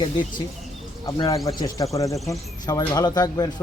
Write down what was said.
দিচ্ছি, আপনারা একবার চেষ্টা করে দেখুন। সবাই ভালো থাকবেন।